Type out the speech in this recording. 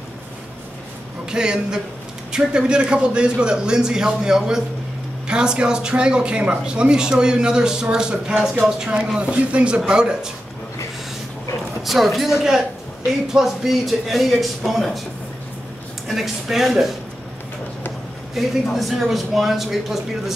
Okay, and the trick that we did a couple days ago that Lindsay helped me out with, Pascal's triangle came up. So let me show you another source of Pascal's triangle and a few things about it. So if you look at a plus b to any exponent and expand it, anything to the 0 is 1, so a plus b to the